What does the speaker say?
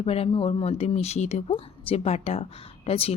এবার আমি ওর মধ্যে মিশিয়ে দেবো যে বাটাটা ছিল।